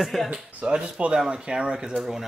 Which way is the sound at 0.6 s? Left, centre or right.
Right.